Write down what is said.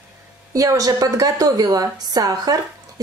Я уже подготовила сахар.